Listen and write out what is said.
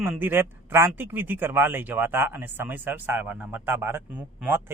મંદિરે ત્રાંતિક વિધિ કરવા લઈ જવાતા અને સમયસર સારવાર ન મળતા બાળકનું મોત થઈ.